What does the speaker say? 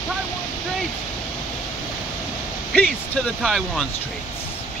Taiwan Straits! Peace to the Taiwan Straits.